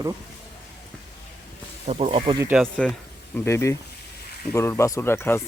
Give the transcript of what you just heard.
তারপর অপোজিটে আছে বেবি গরুর বাছুর রাখা আছে।